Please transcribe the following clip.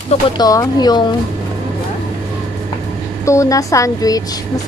Gusto ko to, yung tuna sandwich.